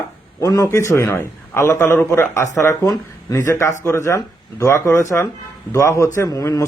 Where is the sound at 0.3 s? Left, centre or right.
Left.